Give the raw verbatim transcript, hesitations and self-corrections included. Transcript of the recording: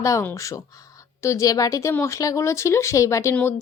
অংশ। তো যে বাটিতে মশলাগুলো ছিল সেই বাটির মধ্যে।